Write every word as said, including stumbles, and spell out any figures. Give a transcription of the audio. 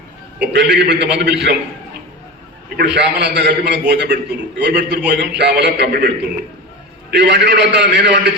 ఓ పెళ్లికి ఇంతమంది పిలిచినాం. ఇప్పుడు శ్యామల అంతా కలిసి మనం భోజనం పెడుతున్నారు. ఎవరు పెడుతున్నారు భోజనం? శ్యామల కంపెనీ పెడుతున్నారు. ఇక వండినోడు అంతా నేనే వండి.